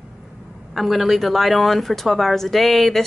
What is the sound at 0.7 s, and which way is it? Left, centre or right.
Speech, centre.